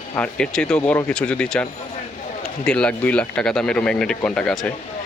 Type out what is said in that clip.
আর এর চাইতেও বড় কিছু যদি চান, 1.5 লাখ 2 লাখ টাকা দামেরও ম্যাগনেটিক কন্ট্যাক্ট আছে।